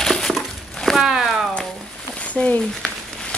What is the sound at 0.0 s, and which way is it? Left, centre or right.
Crumpling, centre.